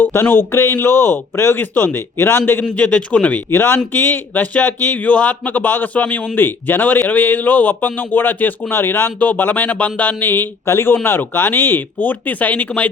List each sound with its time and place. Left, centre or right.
0.0 s a man's voice: left
2.6 s speech: left
3.5 s a man's voice: left